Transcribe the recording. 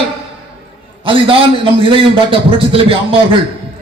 அதுதான் நம் இதயம் டாக்டர் புரட்சி தலைவி அம்மா அவர்கள்.